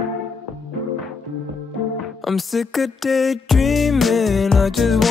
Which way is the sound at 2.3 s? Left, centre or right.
Centre.